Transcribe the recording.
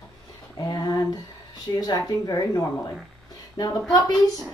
And she is acting very normally. Now the puppies,